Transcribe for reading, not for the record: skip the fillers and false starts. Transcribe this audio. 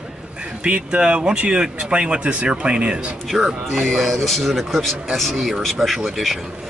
Pete, why don't you explain what this airplane is? Sure. This is an Eclipse SE, or a special edition.